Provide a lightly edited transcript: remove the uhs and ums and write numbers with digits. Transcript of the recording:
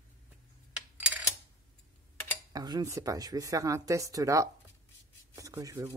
Alors, je ne sais pas, je vais faire un test là, parce que je veux voir.